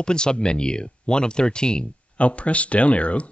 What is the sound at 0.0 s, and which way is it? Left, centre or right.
Speech, left.